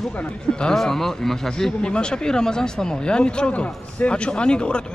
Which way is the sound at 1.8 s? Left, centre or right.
Left.